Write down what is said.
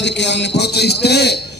రాజకీయాల్ని ప్రోత్సహిస్తే.